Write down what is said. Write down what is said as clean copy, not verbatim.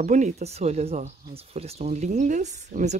Bonitas as folhas, ó. As folhas estão lindas, mas eu